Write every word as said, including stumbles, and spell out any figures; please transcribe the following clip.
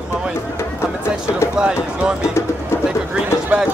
My wife. I'm gonna text you the flyer. It's gonna be like a greenish back.